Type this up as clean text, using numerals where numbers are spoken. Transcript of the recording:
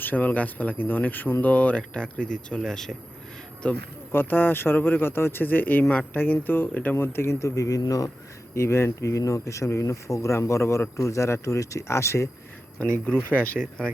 শ্যামল গাছপালা কিন্তু অনেক সুন্দর একটা আকৃতি চলে আসে। তো সর্বোপরি কথা হচ্ছে যে এই মাঠটা কিন্তু এটার মধ্যে কিন্তু বিভিন্ন ইভেন্ট, বিভিন্ন ওকেশন, বিভিন্ন প্রোগ্রাম, বড় বড় ট্যুর, যারা ট্যুরিস্ট আসে মানে গ্রুপে আসে তারা।